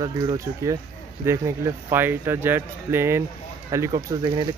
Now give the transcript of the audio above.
भीड़ हो चुकी है देखने के लिए, fighter jets, plane, helicopter देखने के लिए।